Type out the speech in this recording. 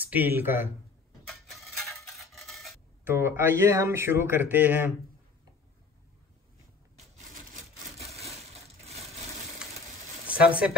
Steel का। तो आइए हम शुरू करते हैं। सबसे।